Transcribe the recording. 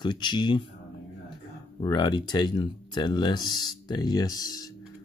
Cucci, Rowdy Tellez.